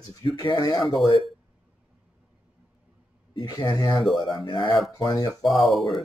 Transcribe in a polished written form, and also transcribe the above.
If you can't handle it, you can't handle it. I mean, I have plenty of followers.